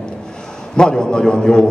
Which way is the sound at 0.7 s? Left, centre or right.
Centre.